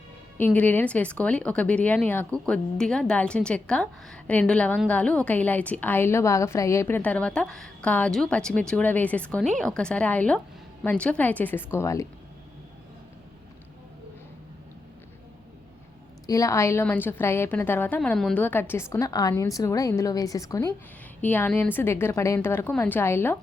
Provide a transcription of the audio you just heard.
Ingredients వేసుకోవాలి. ఒక బిర్యానీ ఆకు, కొద్దిగా దాల్చిన చెక్క, 2 లవంగాలు, ఒక ఇలాచీ. ఆయిల్లో బాగా ఫ్రై అయిపోయిన తర్వాత కాజు, పచ్చిమిర్చి కూడా వేసేసుకొని ఒకసారి ఆయిల్లో మంచిగా ఫ్రై చేసేసుకోవాలి. ఇలా ఆయిల్లో మంచిగా ఫ్రై అయిపోయిన తర్వాత మనం ముందుగా కట్ చేసుకున్న ఆనియన్స్ని కూడా ఇందులో వేసేసుకొని ఈ ఆనియన్స్ దగ్గర పడేంత వరకు మంచి ఆయిల్లో